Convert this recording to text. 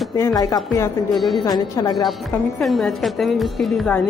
सकते हैं। लाइक आपको यहाँ से जो जो डिज़ाइन अच्छा लग रहा है आप उसका mix and match करते हुए उसकी डिज़ाइनिंग।